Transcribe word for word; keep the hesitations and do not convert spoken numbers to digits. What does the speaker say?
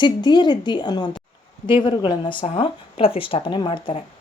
ಸಿದ್ಧಿ ರಿದ್ಧಿ ಅನ್ನುವಂಥ ದೇವರುಗಳನ್ನು ಸಹ ಪ್ರತಿಷ್ಠಾಪನೆ ಮಾಡ್ತಾರೆ.